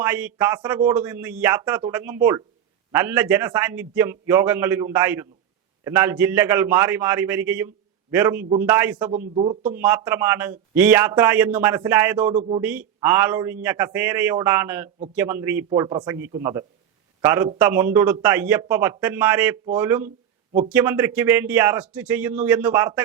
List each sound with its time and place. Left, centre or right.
0.0 s a man's voice: centre
9.2 s a man's voice: centre
9.6 s a man's voice: centre
12.3 s a man's voice: centre
12.6 s a man's voice: centre